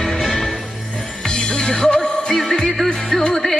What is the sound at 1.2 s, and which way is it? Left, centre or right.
Music, left.